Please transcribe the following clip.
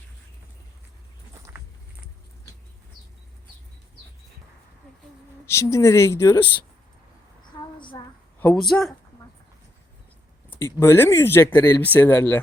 Şimdi nereye gidiyoruz? Havuza. Havuza? Böyle mi yüzecekler elbiselerle?